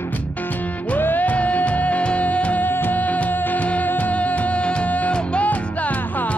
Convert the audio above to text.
Well, must I?